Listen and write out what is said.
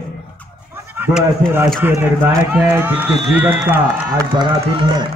दो ऐसे राष्ट्रीय निर्णायक हैं जिनके जीवन का आज बड़ा दिन है।